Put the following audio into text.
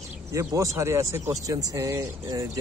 ये बहुत सारे ऐसे क्वेश्चंस हैं।